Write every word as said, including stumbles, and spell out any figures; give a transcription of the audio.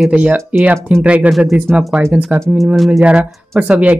तो ये आप थीम ट्राई कर सकते हैं, इसमें आपको आइकन्स काफ़ी मिनिमल मिल जा रहा है और सभी।